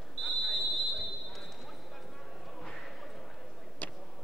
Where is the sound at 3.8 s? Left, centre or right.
Left.